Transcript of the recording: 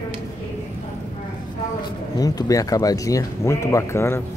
Muito bem acabadinha, muito bacana.